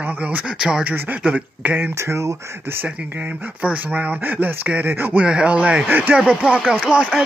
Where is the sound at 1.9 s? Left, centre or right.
Right.